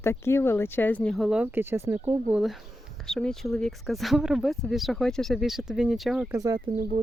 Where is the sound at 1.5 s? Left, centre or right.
Right.